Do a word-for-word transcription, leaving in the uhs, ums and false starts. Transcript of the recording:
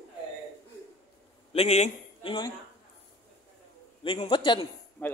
Linh đi Linh, Linh Linh. Linh không vất chân. Mày.